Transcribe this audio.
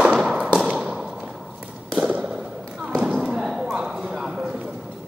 Oh, that's too bad.